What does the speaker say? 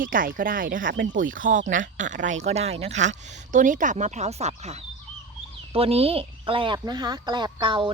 ไก่ก็ได้นะคะ เป็นปุ๋ยคอกนะ อะไรก็ได้นะคะ ตัวนี้กาบมะพร้าวสับค่ะ ตัวนี้แกลบนะคะ แกลบเก่า